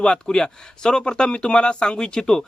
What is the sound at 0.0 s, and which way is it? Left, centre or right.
Speech, left.